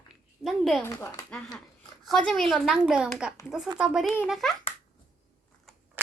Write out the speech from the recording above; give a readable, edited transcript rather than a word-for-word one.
ดั้งเดิมก่อนนะคะ เขาจะมีรสดั้งเดิมกับรสสตรอเบอรี่นะคะ